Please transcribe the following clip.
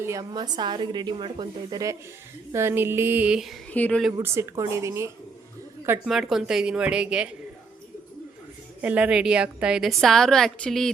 ಅಲ್ಲಿ ಅಮ್ಮ ಸಾರಿಗೆ ರೆಡಿ ಮಾಡ್ಕೊತಾ ಇದ್ದಾರೆ. ನಾನಿಲ್ಲಿ ಈರುಳ್ಳಿ ಬಿಡಿಸಿಟ್ಕೊಂಡಿದ್ದೀನಿ, ಕಟ್ ಮಾಡ್ಕೊತಾ ಇದ್ದೀನಿ ವಡೆಗೆ. ಎಲ್ಲ ರೆಡಿ ಆಗ್ತಾ ಇದೆ ಸಾರು. ಆ್ಯಕ್ಚುಲಿ.